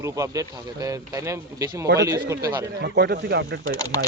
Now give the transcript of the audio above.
Group update থাকে, তাই না বেশি মোবাইল ইউজ করতে পারে না। মানে কয়টার থেকে আপডেট পাই নাই?